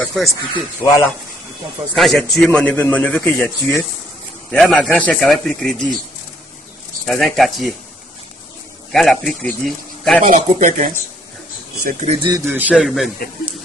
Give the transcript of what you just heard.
Il faut expliquer. Voilà. Quand j'ai tué mon neveu que j'ai tué, il y avait ma grand-chère qui avait pris crédit dans un quartier. Quand elle a pris crédit. Quand pas la COPEC, hein. C'est crédit de chair humaine.